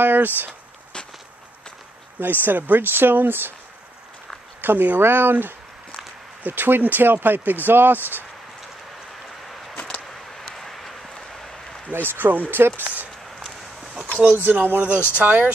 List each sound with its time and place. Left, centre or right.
0.0 s speech: right
2.4 s speech: right
4.6 s speech: right
10.4 s vehicle: centre
11.9 s speech: right
14.4 s speech: right
14.8 s speech: right